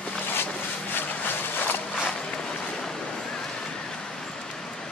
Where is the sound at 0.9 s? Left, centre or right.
Left.